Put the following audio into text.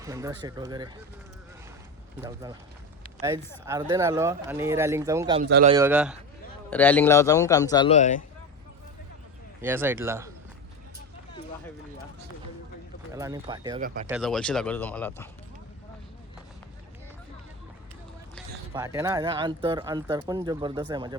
नंतर शेट वगैरे जाऊ. चला, आज अर्धे आलो आणि रॅलिंगचं पण काम चालू आहे. बघा, रॅलिंग लावायचं पण काम चालू आहे या साईडला. चला, आणि फाट्या बघा, फाट्या जवळची दाखवतो तुम्हाला आता. फाट्या ना अंतर अंतर पण जबरदस्त आहे म्हणजे.